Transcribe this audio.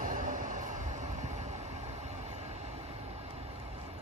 (no speech)